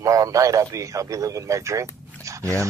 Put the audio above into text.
Tomorrow night I'll be living my dream. Yeah.